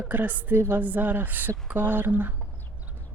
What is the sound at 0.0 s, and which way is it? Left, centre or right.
Speech, right.